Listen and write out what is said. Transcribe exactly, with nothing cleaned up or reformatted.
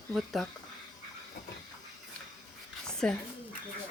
Вот так. Все.